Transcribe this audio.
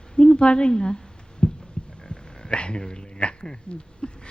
நீங்கள் பாடுறீங்களா? இல்லைங்க.